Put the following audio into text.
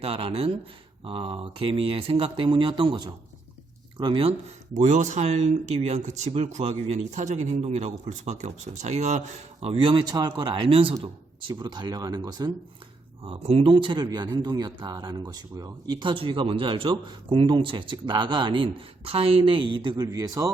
라는 개미의 생각 때문이었던 거죠. 그러면 모여 살기 위한 그 집을 구하기 위한 이타적인 행동이라고 볼 수밖에 없어요. 자기가 위험에 처할 걸 알면서도 집으로 달려가는 것은 공동체를 위한 행동이었다라는 것이고요. 이타주의가 뭔지 알죠? 공동체, 즉 나가 아닌 타인의 이득을 위해서.